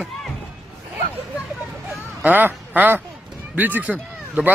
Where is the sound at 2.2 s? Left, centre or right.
Right.